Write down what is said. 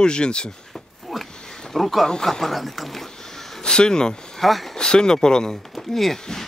Жінці? Рука поранена була. Сильно? А? Сильно поранена? Ні.